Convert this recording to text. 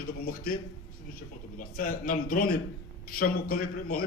Допомогти. Слідуюче фото, будь ласка. Це нам дрони, ще коли могли.